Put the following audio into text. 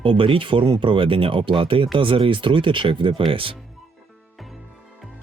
Оберіть форму проведення оплати та зареєструйте чек в ДПС.